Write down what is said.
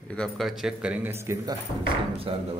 एक आपका चेक करेंगे स्किन का, उसके अनुसार दवा।